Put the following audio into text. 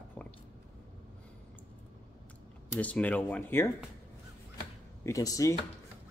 Point. This middle one here, you can see.